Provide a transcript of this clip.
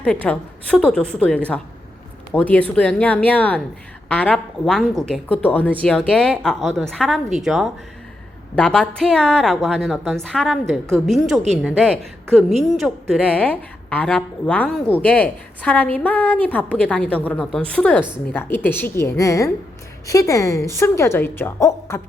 Capital, 수도죠, 수도. 여기서 어디에 수도였냐면 아랍 왕국에, 그것도 어느 지역에, 어떤 사람들이죠. 나바테아라고 하는 어떤 사람들, 그 민족이 있는데 그 민족들의 아랍 왕국에 사람이 많이 바쁘게 다니던 그런 어떤 수도였습니다. 이때 시기에는 hidden, 숨겨져 있죠. 어?